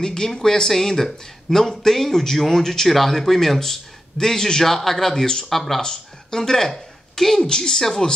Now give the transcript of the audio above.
Ninguém me conhece ainda. Não tenho de onde tirar depoimentos. Desde já agradeço. Abraço. André, quem disse a você